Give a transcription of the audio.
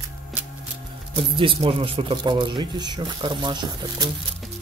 Вот здесь можно что-то положить еще в кармашек такой.